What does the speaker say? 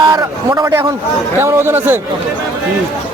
আর মোটামুটি এখন কেমন ওজন আছে?